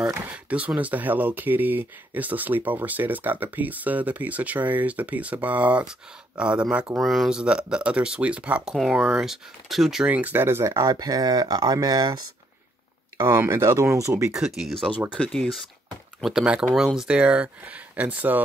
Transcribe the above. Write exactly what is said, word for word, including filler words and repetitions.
This one is the Hello Kitty. It's the sleepover set. It's got the pizza, the pizza trays, the pizza box, uh, the macaroons, the, the other sweets, the popcorns, two drinks. That is an iPad, an eye mask. Um, and the other ones will be cookies. Those were cookies with the macaroons there. And so